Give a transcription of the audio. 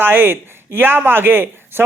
आहेत. यामागे.